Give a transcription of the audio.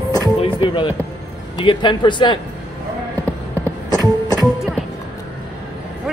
Please do, brother. You get 10%. Do it.